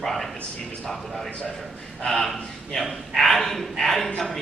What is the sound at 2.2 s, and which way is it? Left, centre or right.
A man's voice, centre.